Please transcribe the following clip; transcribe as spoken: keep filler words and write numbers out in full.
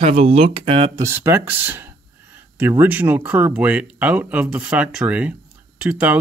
Have a look at the specs. The original curb weight out of the factory, two thousand.